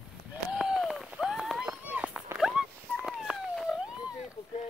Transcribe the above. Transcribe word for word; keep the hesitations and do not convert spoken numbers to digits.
Two people.